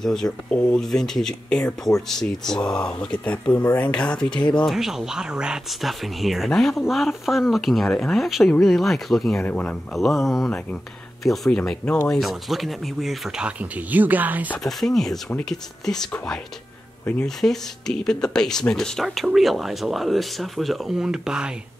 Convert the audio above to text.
Those are old vintage airport seats. Whoa, look at that boomerang coffee table. There's a lot of rad stuff in here, and I have a lot of fun looking at it, and I actually really like looking at it when I'm alone. I can feel free to make noise. No one's looking at me weird for talking to you guys. But the thing is, when it gets this quiet, when you're this deep in the basement, you start to realize a lot of this stuff was owned by